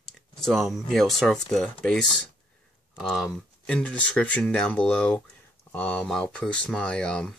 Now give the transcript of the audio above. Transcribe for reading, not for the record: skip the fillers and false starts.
So yeah, we'll start with the base. In the description down below, I'll post my